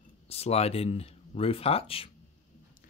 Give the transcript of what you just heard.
Sliding roof hatch.